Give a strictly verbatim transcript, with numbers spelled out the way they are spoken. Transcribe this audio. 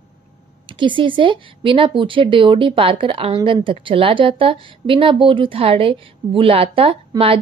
किसी से बिना पूछे ड्योढ़ी पार कर आंगन तक चला जाता, बिना बोझ उतारे बुलाता, माँ।